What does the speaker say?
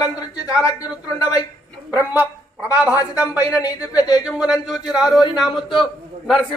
దృంచి కాలాగ్నిరుద్రుండవై బ్రహ్మ ప్రభాభాసితం పైన నీ దివ్య తేజంబునంచూచి రారోరి నాముద్దు నరసింహ.